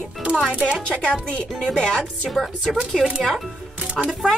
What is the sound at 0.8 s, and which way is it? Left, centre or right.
A woman's voice, left.